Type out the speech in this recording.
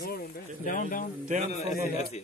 Down, down. Down from the